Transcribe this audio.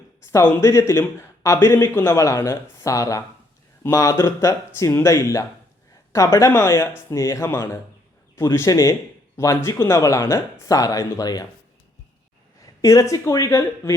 സൗന്ദര്യത്തിലും അഭിരമിക്കുന്നവളാണ് Sara. Matritva ചിന്തയില്ല, കപടമായ സ്നേഹമാണ്. പുരുഷനെ വഞ്ചിക്കുന്നവളാണ് സാറ എന്ന് പറയാം. ഇറച്ചിക്കോഴികൾ.